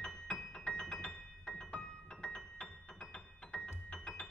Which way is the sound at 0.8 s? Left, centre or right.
Centre.